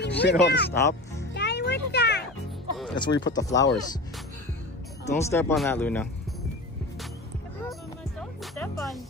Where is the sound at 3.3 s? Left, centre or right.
Centre.